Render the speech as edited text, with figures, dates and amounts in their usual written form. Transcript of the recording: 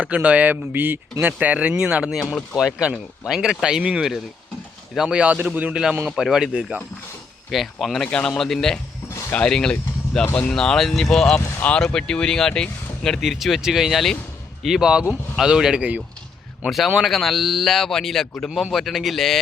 ഉണ്ടോ A B ഇങ്ങനെ തെരഞ്ഞ് നടന്ന് നമ്മൾ കുഴക്കാണ്, ഭയങ്കര ടൈമിങ് വരുന്നത്. ഇതാകുമ്പോൾ യാതൊരു ബുദ്ധിമുട്ടില്ല, നമുക്ക് പരിപാടി തീർക്കാം. ഓക്കെ, അപ്പോൾ അങ്ങനെയൊക്കെയാണ് നമ്മളതിന്റെ കാര്യങ്ങൾ. ഇതാ അപ്പം നാളെ ഇനിയിപ്പോൾ ആ 6 പെട്ടി ഊരിങ്ങാട്ട് ഇങ്ങോട്ട് തിരിച്ചു വെച്ച് കഴിഞ്ഞാൽ ഈ ഭാഗവും അതോടെ കഴിയും. മുർഷാമോനൊക്കെ നല്ല പണിയില്ല, കുടുംബം പോറ്റണമെങ്കിൽ.